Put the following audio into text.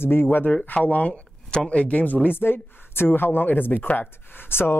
To be whether how long from a game's release date to how long it has been cracked. So.